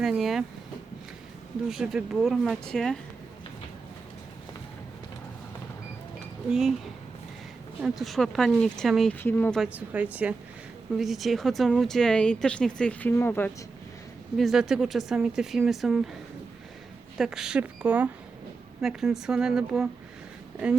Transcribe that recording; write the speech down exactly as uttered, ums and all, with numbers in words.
Nie. Duży wybór macie. I no tu szła pani, nie chciałam jej filmować, słuchajcie. Bo widzicie, chodzą ludzie i też nie chcę ich filmować. Więc dlatego czasami te filmy są tak szybko nakręcone, no bo.